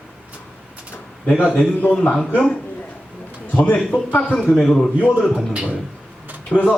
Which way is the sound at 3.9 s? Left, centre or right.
Left.